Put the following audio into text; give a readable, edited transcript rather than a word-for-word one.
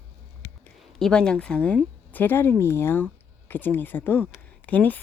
이번 영상은 제라늄이에요. 그 중에서도 데니스.